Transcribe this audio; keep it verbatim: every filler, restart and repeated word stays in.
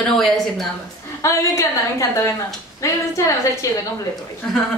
No voy a decir nada más. Ay, me encanta, me encanta, bueno. Luego les echaremos el chisme completo hoy.